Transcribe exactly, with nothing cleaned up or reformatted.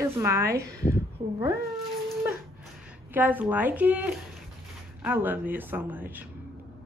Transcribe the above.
Is my room. You guys like it? I love it so much.